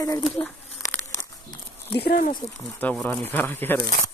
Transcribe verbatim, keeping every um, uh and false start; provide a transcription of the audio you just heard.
इधर दिख रहा, दिख रहा ना सब? इतना बुरा नहीं करा क्या रे।